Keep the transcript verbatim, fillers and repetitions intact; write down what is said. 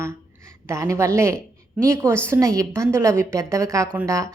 దానివల్లే నీకు వస్తున్న ఇబ్బందులు అవి పెద్దవి కాకుండా.